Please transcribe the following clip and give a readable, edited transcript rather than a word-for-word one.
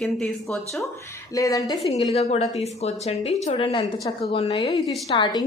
కింద తీసుకోవచ్చు, లేదంటే సింగిల్గా కూడా తీసుకోవచ్చండి. చూడండి ఎంత చక్కగా ఉన్నాయో. ఇది స్టార్టింగ్.